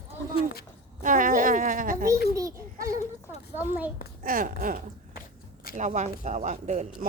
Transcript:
อ่า วิ่งดิก็ลืมตกลงไหม เออเออ ระวังระวังเดิน